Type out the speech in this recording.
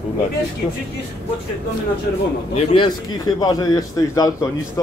Niebieski przycisk podświetlony na czerwono. Niebieski, chyba że jesteś daltonistą.